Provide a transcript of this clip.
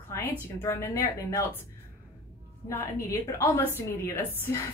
Clients, you can throw them in there. They melt, not immediate, but almost immediate. As